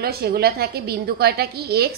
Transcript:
সেগুলো থাকে বিন্দু কয়টা কি? এক্স।